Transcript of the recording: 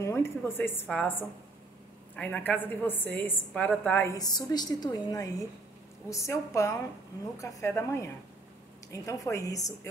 Muito que vocês façam aí na casa de vocês para estar aí substituindo aí o seu pão no café da manhã. Então foi isso.